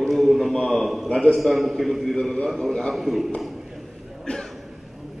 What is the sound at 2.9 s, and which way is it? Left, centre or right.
Speech, centre.